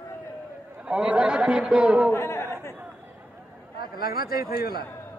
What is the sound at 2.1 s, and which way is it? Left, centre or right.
Chatter, left.